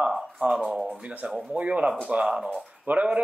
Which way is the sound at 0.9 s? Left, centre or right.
Right.